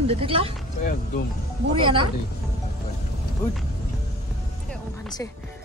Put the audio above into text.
थेख्ला। एकदम। बरिया ना? ओंखारनोसै।